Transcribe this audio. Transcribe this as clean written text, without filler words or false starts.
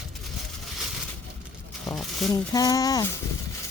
ขอบคุณค่ะ